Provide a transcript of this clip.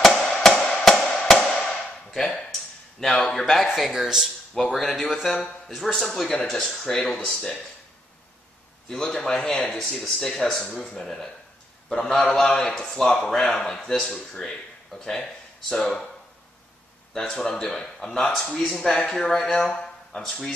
Okay? Now, your back fingers, what we're going to do with them is we're simply going to just cradle the stick. If you look at my hand, you'll see the stick has some movement in it. But I'm not allowing it to flop around like this would create. Okay? So that's what I'm doing. I'm not squeezing back here right now. I'm squeezing.